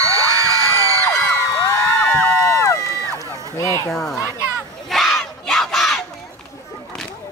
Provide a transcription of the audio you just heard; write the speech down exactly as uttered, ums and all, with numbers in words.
Ledor.